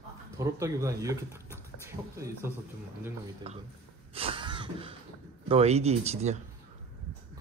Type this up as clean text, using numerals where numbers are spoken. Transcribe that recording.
더럽다기보다는 이렇게 탁탁 채워져 있어서 좀 안정감이 있다 이건. 너 ADHD냐?